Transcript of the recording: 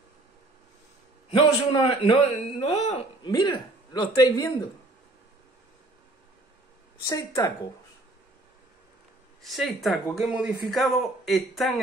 No es una... No, no, mira, lo estáis viendo. 6 tacos. 6 tacos que he modificado están.